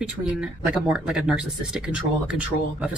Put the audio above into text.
Between like a more like a narcissistic control, a control of a